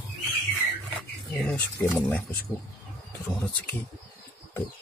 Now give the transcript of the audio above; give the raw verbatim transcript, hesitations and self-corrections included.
Ya, piye meneh, bosku, durung rezeki. Tuh.